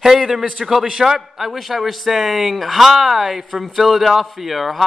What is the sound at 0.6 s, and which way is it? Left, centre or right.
A man's voice, centre.